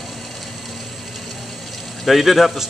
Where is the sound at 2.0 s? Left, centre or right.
Centre.